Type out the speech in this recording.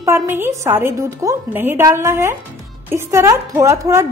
बार में ही सारे दूध को नहीं डालना है। इस तरह थोड़ा थोड़ा।